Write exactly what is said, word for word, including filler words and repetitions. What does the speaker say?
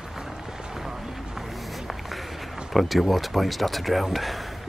Plenty of water points dotted round.